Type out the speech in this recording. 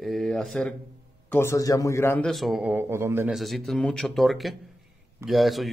hacer cosas ya muy grandes o donde necesites mucho torque. Ya eso.